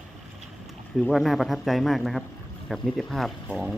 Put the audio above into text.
คือว่าน่าประทับใจมากนะครับ กับมิตรภาพของ